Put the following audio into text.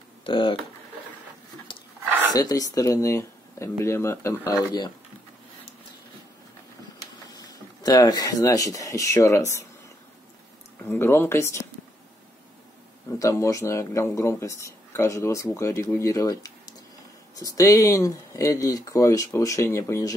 Так, с этой стороны эмблема M-Audio. Так, значит, еще раз. Громкость. Ну, там можно громкость каждого звука регулировать. Sustain, Edit, клавиш повышения, понижения.